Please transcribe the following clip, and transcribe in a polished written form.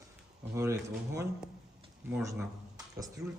Горить вогонь, можна кастрюльку.